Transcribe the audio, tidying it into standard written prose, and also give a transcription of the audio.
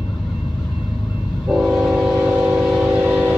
(no speech)